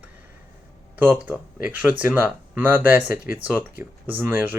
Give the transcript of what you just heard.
Тобто, якщо ціна на 10% знижується,